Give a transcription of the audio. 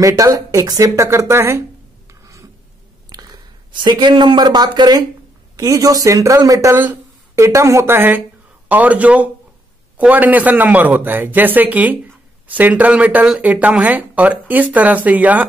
Metal accept करता है। Second number बात करें कि जो central metal atom होता है और जो कोऑर्डिनेशन नंबर होता है, जैसे कि central metal atom है और इस तरह से यह